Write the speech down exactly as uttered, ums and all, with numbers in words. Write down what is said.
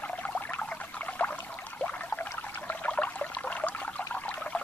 (no speech)